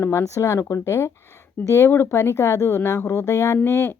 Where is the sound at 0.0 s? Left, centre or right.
Left.